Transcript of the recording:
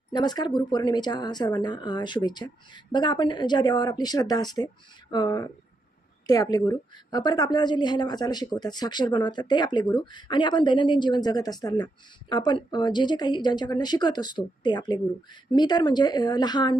नमस्कार, गुरुपौर्णिमेच्या सर्वांना शुभेच्छा. बघा, आपण ज्या देवावर आपली श्रद्धा असते ते आपले गुरु. परत आपल्याला जे लिहायला वाचायला शिकवतात, साक्षर बनवतात ते आपले गुरु. आणि आपण दैनंदिन जीवन जगत असताना आपण जे जे काही ज्यांच्याकडनं शिकत असतो ते आपले गुरु. मी तर म्हणजे लहान.